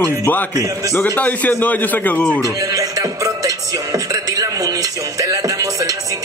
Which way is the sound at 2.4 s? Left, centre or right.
Right.